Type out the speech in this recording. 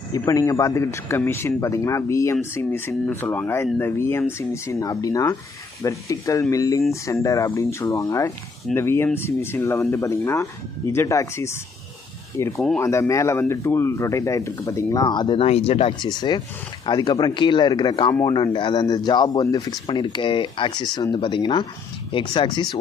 இப்போ நீங்கள் பார்த்துக்கிட்டு இருக்க மிஷின் பார்த்தீங்கன்னா விஎம்சி மிஷின்னு சொல்லுவாங்க. இந்த விஎம்சி மிஷின் அப்படின்னா vertical milling centre அப்படின்னு சொல்லுவாங்க. இந்த விஎம்சி மிஷினில் வந்து பார்த்திங்கன்னா இஜெட் ஆக்சிஸ் இருக்கும். அந்த மேலே வந்து டூல் ரொட்டேட் ஆகிட்டு இருக்குது பார்த்தீங்களா, அதுதான் இஜெட் ஆக்சிஸு. அதுக்கப்புறம் கீழே இருக்கிற காம்பவுண்ட் அது அந்த ஜாப் வந்து ஃபிக்ஸ் பண்ணியிருக்க ஆக்சிஸ் வந்து பார்த்திங்கன்னா எக்ஸ் ஆக்சிஸ்.